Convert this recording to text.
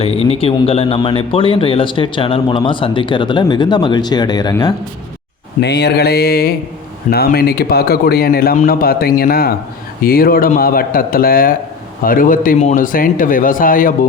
இன்றைக்கி உங்களை நம்ம Napoleon real estate channel மூலமாக சந்திக்கிறதுல மிகுந்த மகிழ்ச்சி அடைகிறேங்க. நேயர்களே, நாம் இன்றைக்கி பார்க்கக்கூடிய நிலம்னு பார்த்தீங்கன்னா ஈரோடு மாவட்டத்தில் 63 சென்ட் விவசாய பூமி.